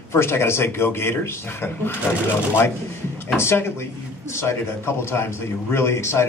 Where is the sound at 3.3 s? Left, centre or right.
Left.